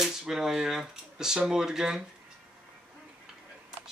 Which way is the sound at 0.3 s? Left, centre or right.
Centre.